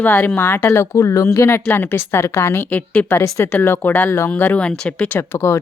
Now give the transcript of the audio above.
వారి మాటలకు లొంగినట్లు అనిపిస్తారు, కానీ ఎట్టి పరిస్థితుల్లో కూడా లొంగరు అని చెప్పి చెప్పుకోవచ్చు.